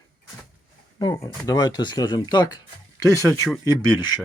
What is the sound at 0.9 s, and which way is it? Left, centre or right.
Speech, centre.